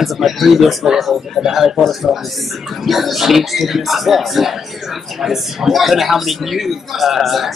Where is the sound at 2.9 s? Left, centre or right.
Centre.